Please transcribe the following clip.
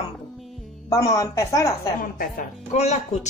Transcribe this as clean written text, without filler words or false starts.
Vamos a empezar a hacer. Vamos a empezar con las cuchillas.